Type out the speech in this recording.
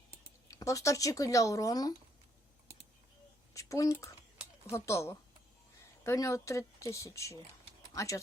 Попстарчику для урону. Чпуньк. Готово. Певно, 3000. А що?